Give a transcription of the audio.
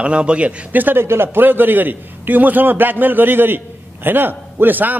भावनामा बगेर त्यस्ता व्यक्तिहरूलाई प्रयोग गरी गरी त्यो इमोसनमा ब्ल्याकमेल गरी गरी होइन उसले।